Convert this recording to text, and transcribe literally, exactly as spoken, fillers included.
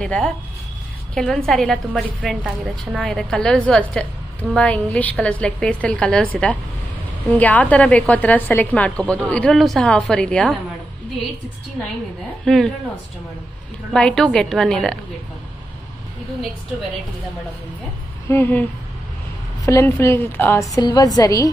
ಇದೆ. ಕೆಲವೊಂದು ಸ್ಯಾರಿ ಎಲ್ಲ ತುಂಬ ಡಿಫ್ರೆಂಟ್ ಆಗಿದೆ, ಚೆನ್ನಾಗಿದೆ. ಕಲರ್ಸು ಅಷ್ಟೇ, ತುಂಬ English colours, like pastel colours ಇದೆ. ನಿಮ್ಗೆ ಯಾವ ಥರ ಬೇಕೋ ಆ ಥರ ಸೆಲೆಕ್ಟ್ ಮಾಡ್ಕೋಬೋದು. ಇದರಲ್ಲೂ ಸಹ ಆಫರ್ ಇದೆಯಾ? ಮೇಡಮ್, ಇದು eight sixty nine ಇದೆ. ಹ್ಮ್. ಇದರಲ್ಲೂ ಅಷ್ಟೇ madam. Buy two get one ಇದೆ. ಇದು ನೆಕ್ಸ್ಟ್ ವೆರೈಟಿ ಇದೆ ಮೇಡಮ್ ನಿಮಗೆ. ಹ್ಞೂ ಹ್ಞೂ full and full silver zari.